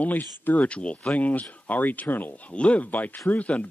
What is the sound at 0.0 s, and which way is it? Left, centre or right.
A man's voice, left.